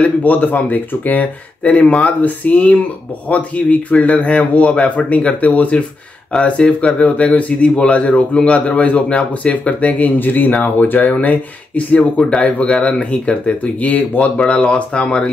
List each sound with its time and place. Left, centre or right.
0.0 s speech: left
1.6 s speech: left
6.3 s speech: centre
7.0 s speech: left
12.0 s speech: left